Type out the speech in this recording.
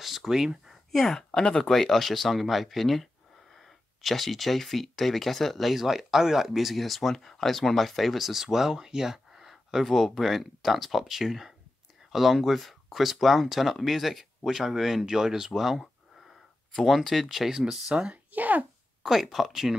Scream, yeah, another great Usher song in my opinion. Jessie J feat David Guetta, Laserlight. I really like the music in this one, and it's one of my favourites as well. Yeah, overall brilliant dance pop tune. Along with Chris Brown, Turn Up the Music, which I really enjoyed as well. For Wanted, Chasing the Sun, yeah, great pop tune.